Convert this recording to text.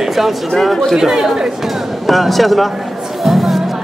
这样子呢？我觉得有点像。啊，像什么？